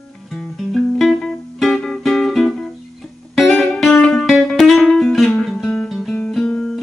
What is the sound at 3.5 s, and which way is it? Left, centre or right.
Music, centre.